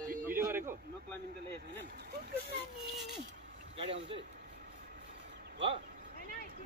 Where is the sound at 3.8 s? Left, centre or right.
Centre.